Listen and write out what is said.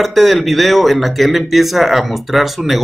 Parte del video en la que él empieza a mostrar su negocio.